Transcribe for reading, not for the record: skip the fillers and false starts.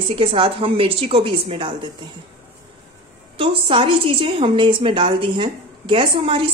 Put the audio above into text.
इसी के साथ हम मिर्ची को भी इसमें डाल देते हैं। तो सारी चीजें हमने इसमें डाल दी हैं। गैस हमारी